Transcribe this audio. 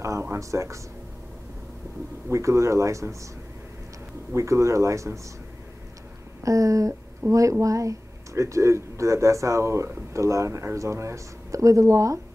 On sex. We could lose our license. We could lose our license. Wait, why? That's how the law in Arizona is. With the law?